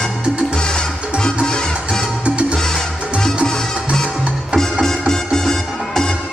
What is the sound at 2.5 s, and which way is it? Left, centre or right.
Music, centre.